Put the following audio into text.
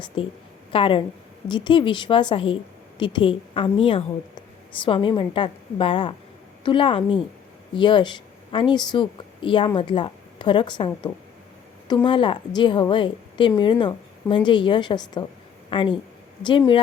असते, कारण जिथे विश्वास आहे तिथे आम्ही आहोत. स्वामी म्हणतात, बाळा, तुला आम्ही यश आणि सुख यामधला फरक सांगतो. तुम्हाला जे हवंय ते मिळणं म्हणजे यश असतं आणि जे मिळालं.